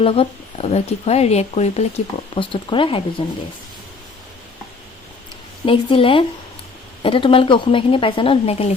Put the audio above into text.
লগত কি কয়, ৰিয়েক্ট কৰি পেলাই কি প্ৰস্তুত কৰে? Hydrogen gas. Next দিলে, এতিয়া তোমালোকে অসমীয়াখিনি পাইছা ন? ধুনীয়াকৈ।